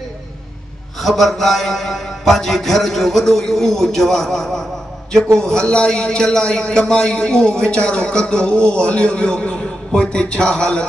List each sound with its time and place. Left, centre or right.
1.0 s a man's voice: centre